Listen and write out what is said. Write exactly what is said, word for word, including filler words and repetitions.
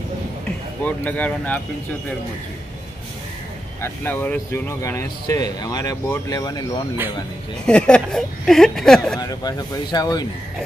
Board લગાડવાના આ પંચોતેરમું છે. આટલા વર્ષ જૂનો ગણેશ છે. અમારે બોર્ડ લેવાની, લોન લેવાની છે. અમારે પાસે પૈસા હોય ને.